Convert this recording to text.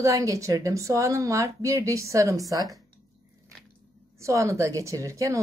Sudan geçirdim. Soğanım var. Bir diş sarımsak. Soğanı da geçirirken.